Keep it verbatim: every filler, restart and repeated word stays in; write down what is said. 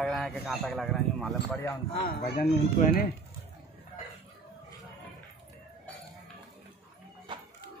लग रहा है कि कहाँ तक लग रहा है, मालूम पड़ गया उनको। वजन उनको है नहीं।